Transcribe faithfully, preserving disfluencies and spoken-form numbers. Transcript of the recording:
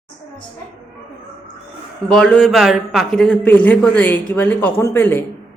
দশটায়। বলো এবার, পাখিটাকে পেলে কোথায়, কি বলে, কখন পেলে?